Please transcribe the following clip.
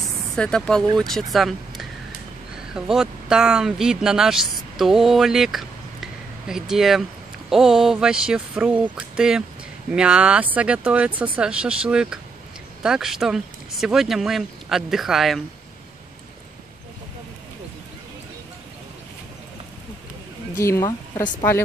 Это получится. Вот там видно наш столик, где овощи, фрукты, мясо готовится, шашлык. Так что сегодня мы отдыхаем. Дима распаливает.